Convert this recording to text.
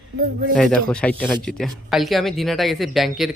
এই দেখো 60 টাকার জুতে। কালকে আমি দিনহাটা গেছি ব্যাংকের।